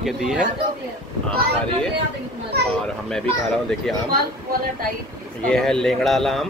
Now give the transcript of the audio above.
के दी है, आम खा रही है और मैं भी खा रहा हूँ। देखिए आम, ये है लेंगड़ा वाला आम।